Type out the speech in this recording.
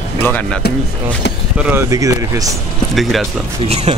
Vlog हान्न तिमी तर देखिँदैन फेस देखिरहेको छ।